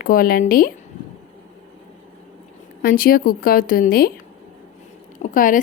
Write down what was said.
పెట్టుకోవాలండి. మంచిగా కుక్ అవుతుంది. ఒక అర